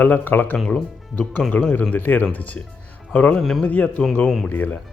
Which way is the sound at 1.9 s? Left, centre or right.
Left.